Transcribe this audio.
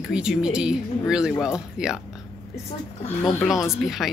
Aiguille du Midi really well. Yeah. Mont Blanc is behind.